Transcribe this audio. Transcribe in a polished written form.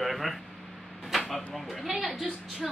Driver. Wrong way. Yeah, just chill.